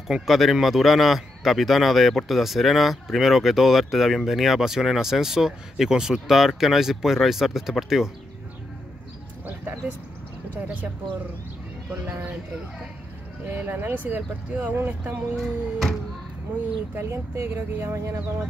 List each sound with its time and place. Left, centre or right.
0.1 s a man's voice: centre
13.6 s speech: right
15.3 s a man's voice: centre
16.9 s speech: right